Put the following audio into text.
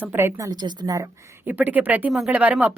ప్రయత్నాలు చేస్తున్నారు. ఇప్పటికే ప్రతి మంగళవారం.